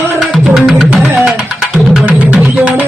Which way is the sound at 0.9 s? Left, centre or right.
Right.